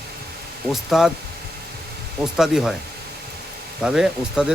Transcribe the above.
ওস্তাদ ওস্তাদই হয়, তবে ওস্তাদের।